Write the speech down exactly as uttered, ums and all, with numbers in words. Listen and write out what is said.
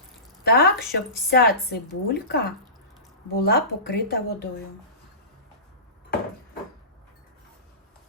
Так, щоб вся цибулька була покрита водою.